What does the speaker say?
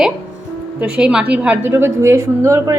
তো সেই মাটির ভাঁড় দুটোকে ধুয়ে সুন্দর করে।